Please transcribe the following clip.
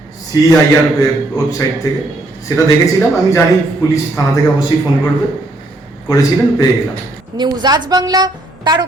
CIR website থেকে সেটা দেখেছিলাম। আমি জানি পুলিশ থানা থেকে অবশ্যই ফোন করবে, করেছিলেন, পেয়ে গেলাম। নিউজ আজ বাংলা।